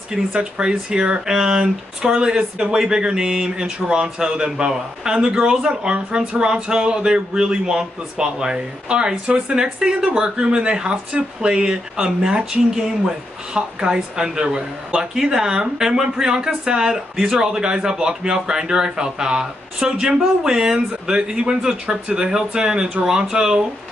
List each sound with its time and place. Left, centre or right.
0.1 s speech: right
1.3 s speech: centre